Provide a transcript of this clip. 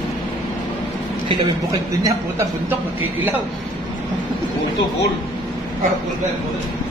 Kaya may bukid din niya, puta, bundok, magkikilaw. Ito, full. Ah, full ba? Full.